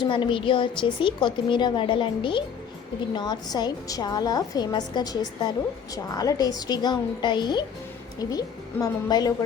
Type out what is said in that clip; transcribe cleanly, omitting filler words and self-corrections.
మన వీడియో వచ్చేసి కొత్తిమీర వడలండి. ఇవి నార్త్ సైడ్ చాలా ఫేమస్గా చేస్తారు, చాలా టేస్టీగా ఉంటాయి. ఇవి మా ముంబైలో కూడా.